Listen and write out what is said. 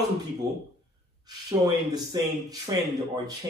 People showing the same trend or change.